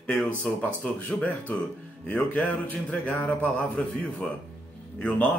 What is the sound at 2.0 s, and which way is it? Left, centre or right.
Speech, left.